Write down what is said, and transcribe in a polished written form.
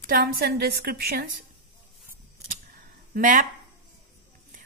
Terms and descriptions, map.